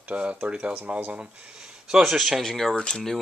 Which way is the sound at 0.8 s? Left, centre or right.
Right.